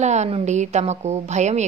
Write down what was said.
నుండి తమకు భయం.